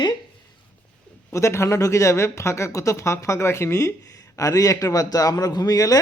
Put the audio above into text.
কোথায় ঠান্ডা ঢুকে যাবে, ফাঁকা কোথাও ফাঁক ফাঁক রাখিনি। আর এই একটা বাচ্চা, আমরা ঘুমিয়ে গেলে।